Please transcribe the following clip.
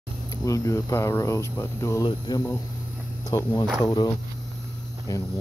Real good Pyros, about to do a little demo. One Toto and